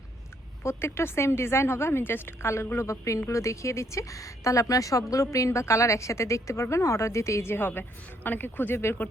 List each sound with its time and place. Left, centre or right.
0.6 s a woman's voice: left